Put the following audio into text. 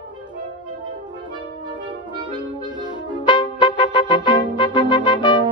(no speech)